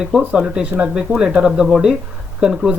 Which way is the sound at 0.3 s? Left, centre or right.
Centre.